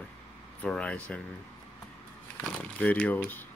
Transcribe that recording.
Verizon videos.